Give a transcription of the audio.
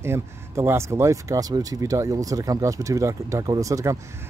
And The Alaska Life, gossiptv.yolosite.com, gossiptv.golosite.com.